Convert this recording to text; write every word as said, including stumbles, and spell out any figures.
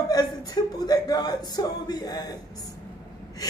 As the temple that God saw me as.